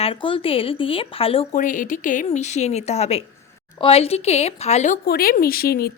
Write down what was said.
নারকোল তেল দিয়ে ভালো করে এটিকে মিশিয়ে নিতে হবে। অয়েলটিকে ভালো করে মিশিয়ে নিতে।